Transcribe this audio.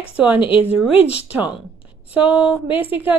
Next one is ridge tongue. So basically,